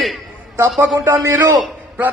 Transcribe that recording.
తప్పకుండా మీరు.